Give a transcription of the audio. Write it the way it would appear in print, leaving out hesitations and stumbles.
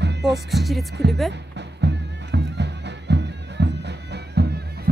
Bozkuş Cirit Kulübü.